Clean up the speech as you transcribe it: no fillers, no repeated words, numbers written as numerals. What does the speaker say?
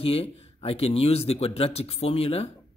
Here, I can use the quadratic formula.